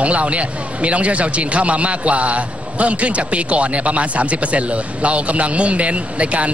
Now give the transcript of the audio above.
ของเราเนี่ยมีนักท่องเที่ยวชาวจีนเข้ามามากกว่าเพิ่มขึ้นจากปีก่อนเนี่ยประมาณ 30%เลย เรากำลังมุ่งเน้นในการ